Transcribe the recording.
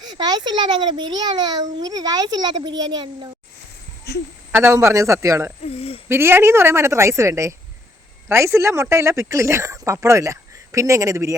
Rice ഇല്ലാതെ അങ്ങനെ ബിരിയാണി ആവും? ഇത് റൈസ് ഇല്ലാത്ത ബിരിയാണി ആണല്ലോ. അതവൻ പറഞ്ഞത് സത്യമാണ്. ബിരിയാണി എന്ന് പറയുമ്പോൾ അതിനകത്ത് റൈസ് വേണ്ടേ? റൈസ് ഇല്ല, മുട്ടയില്ല, പിക്കിളില്ല, പപ്പടമില്ല, പിന്നെ എങ്ങനെ ഇത് ബിരിയാണി?